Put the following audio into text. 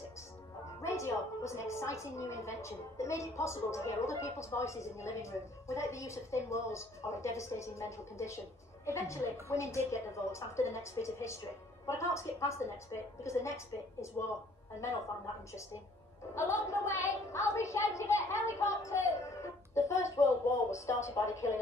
Radio was an exciting new invention that made it possible to hear other people's voices in your living room without the use of thin walls or a devastating mental condition. Eventually, women did get the vote after the next bit of history, but I can't skip past the next bit because the next bit is war, and men will find that interesting. Along the way, I'll be shouting at helicopters! The First World War was started by the killing